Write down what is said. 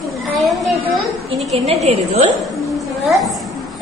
I am Ridul. இன்னைக்கு என்ன டே ரிதுல்?